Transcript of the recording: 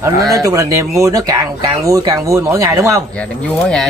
Nói chung là niềm vui nó càng càng vui càng vui mỗi ngày đúng không? Dạ, niềm vui mỗi ngày.